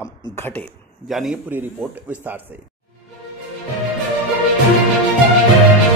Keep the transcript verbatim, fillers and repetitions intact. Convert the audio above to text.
घटे। जानिए पूरी रिपोर्ट विस्तार से।